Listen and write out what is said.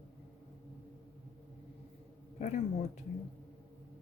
Перемотую.